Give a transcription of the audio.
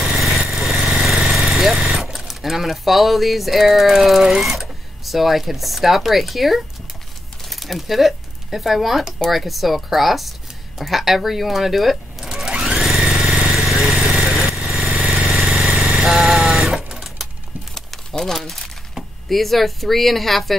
Yep. And I'm going to follow these arrows so I could stop right here and pivot if I want, or I could sew across, or however you want to do it. Hold on. These are 3.5